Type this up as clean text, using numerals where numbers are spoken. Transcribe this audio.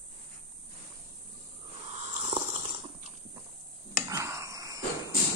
(no speech)